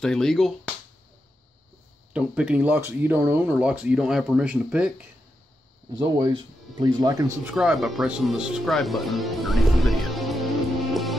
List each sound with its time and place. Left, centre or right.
0.0 s speech: centre
2.1 s speech: centre
10.9 s music: centre